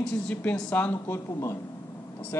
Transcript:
Antes de pensar no corpo humano, tá certo?